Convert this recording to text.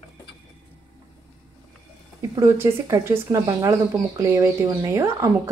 ఇప్పుడు వచ్చేసి కట్ చేసుకున్న బంగాళదుంప ముక్కలు ఏవైతే ఉన్నాయో ఆ ముక్కలు.